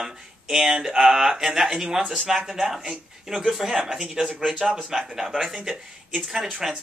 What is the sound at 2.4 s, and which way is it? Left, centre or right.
Speech, centre.